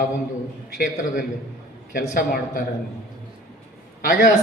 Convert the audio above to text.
ಒಂದು ಕ್ಷೇತ್ರದಲ್ಲಿ ಕೆಲಸ ಮಾಡ್ತಾರೆ ಅನ್ನೋ ಹಾಗೆ.